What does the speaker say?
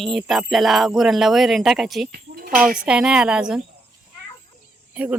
इथं आपल्याला गुरांना वैरण टाकायची. पाऊस काय नाही आला अजून. इकडून.